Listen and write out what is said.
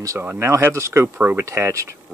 So I now have the scope probe attached.